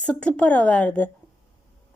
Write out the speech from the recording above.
Kısıtlı para verdi.